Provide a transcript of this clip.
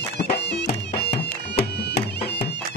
(no speech)